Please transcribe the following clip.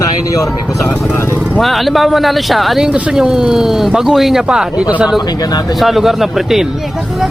Tayo ni Yorme kung sakasakali. Halimbawa manalo siya, ano yung gusto niyong baguhin niya pa dito Para mapakinggan natin sa lugar ng Pritil? Katulad.